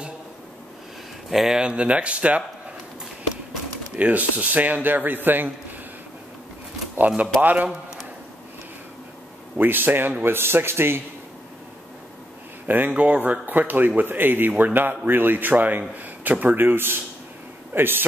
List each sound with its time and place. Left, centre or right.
1.3 s speech: centre
1.6 s speech: centre
3.9 s speech: right
7.0 s speech: right
9.6 s speech: right
12.6 s speech: right